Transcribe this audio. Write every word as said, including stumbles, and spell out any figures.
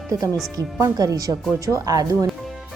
તો તમે સ્કીપ પણ કરી શકો છો. આદુ.